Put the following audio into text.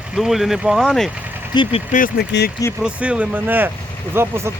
Доволі непоганий. Ті підписники, які просили мене за посадкову.